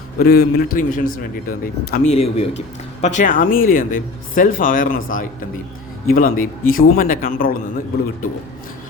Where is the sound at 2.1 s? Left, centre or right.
Left.